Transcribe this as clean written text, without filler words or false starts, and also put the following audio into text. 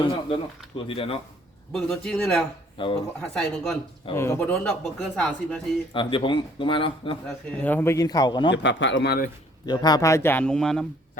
เนาะเดี๋ยวเนาะเพื่อที่ได้เนาะ เบิ่งตัวจริงนี่แหละ ครับผม ใส่มึงก่อน ครับผม ก็บ่โดนดอกบ่เกิน 30 นาที อ่ะเดี๋ยวผมลงมาเนาะเนาะ โอเค เดี๋ยวผมไปกินข้าวก่อนเนาะ เดี๋ยวพาพระลงมาเลย เดี๋ยวพาพระอาจารย์ลงมานำ